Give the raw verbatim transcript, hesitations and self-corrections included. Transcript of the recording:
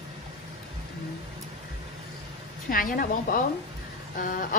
ឆ្ងាញ់ណាស់បងប្អូន។ អឺ។